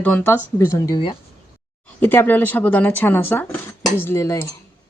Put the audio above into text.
2 तास भिजून देऊया. इथे आपल्याला साबुदाणा छान असा भिजलेला आहे.